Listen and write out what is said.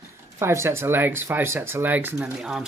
5 sets of legs, 5 sets of legs, and then the arm